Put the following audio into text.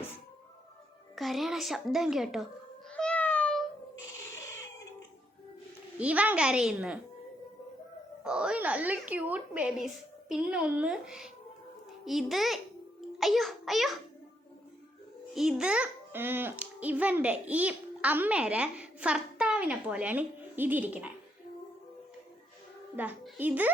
കരയണ ശബ്ദം കേട്ടോ? ഇവൻ കരയുന്നു. ഓയ്, നല്ല ക്യൂട്ട് ബേബീസ്. പിന്നെ ഒന്ന് ഇത്, അയ്യോ അയ്യോ, ഇത് ഇവന്റെ ഈ അമ്മേരെ ഭർത്താവിനെ പോലെയാണ് ഇതിരിക്കണേ. ദാ ഇത്.